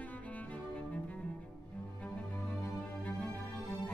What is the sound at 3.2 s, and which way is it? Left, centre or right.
Music, left.